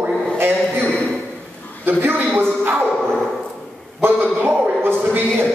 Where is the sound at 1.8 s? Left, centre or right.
Right.